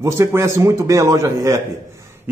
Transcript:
Você conhece muito bem a loja Ri Happy.